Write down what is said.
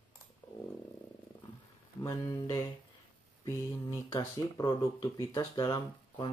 Mendefinisikan produktivitas dalam.